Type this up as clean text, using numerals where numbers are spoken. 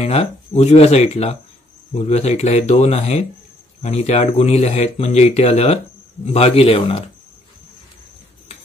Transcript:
येणार उजव्या साईडला. उजव्या साईडला हे 2 आहेत आणि ते 8 गुणिले आहेत, म्हणजे इथे आल्यावर भागिले होणार.